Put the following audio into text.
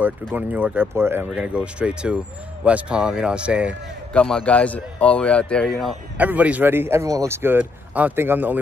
We're going to Newark Airport and we're gonna go straight to West Palm, you know what I'm saying? Got my guys all the way out there, you know. Everybody's ready. Everyone looks good. I don't think I'm the only